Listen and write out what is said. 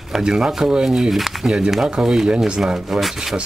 Одинаковые они или не одинаковые, я не знаю. Давайте сейчас.